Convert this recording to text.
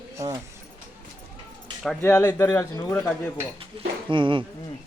Cut చేయాలి ఇద్దరు కలిసి, నువ్వు కూడా కట్ చేయపో.